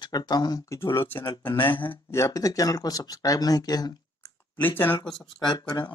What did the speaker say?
करता हूं कि जो लोग चैनल पर नए हैं या अभी तक चैनल को सब्सक्राइब नहीं किए हैं, प्लीज़ चैनल को सब्सक्राइब करें।